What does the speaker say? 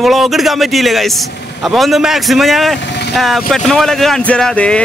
Vlog എടുക്കാൻ പറ്റിയില്ല guys. അപ്പോൾ ഒന്ന് മാക്സിമം ഞാൻ പെട്ടെന്ന് പോലെയൊക്കെ കാണിച്ചു തരാം. അതേ.